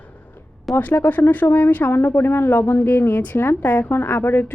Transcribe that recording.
মশলা কষানোর সময় আমি সামান্য পরিমাণ লবণ দিয়ে নিয়েছিলাম, তাই এখন আবারও একটু